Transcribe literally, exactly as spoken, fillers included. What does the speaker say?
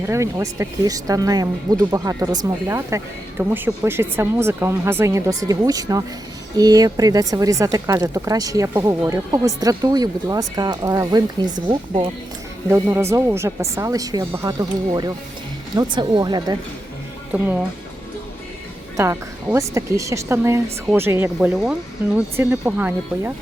Гривень ось такі штани. Буду багато розмовляти, тому що пишеться музика в магазині досить гучно і прийдеться вирізати кадри, то краще я поговорю. Когось дратую, будь ласка, е, вимкніть звук, бо неодноразово вже писали, що я багато говорю. Ну, це огляди. Тому так, ось такі ще штани, схожі як бальон. Ну, ці непогані по якості.